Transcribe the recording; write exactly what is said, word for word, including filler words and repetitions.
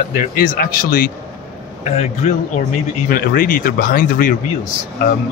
There is actually a grill or maybe even a radiator behind the rear wheels. Um,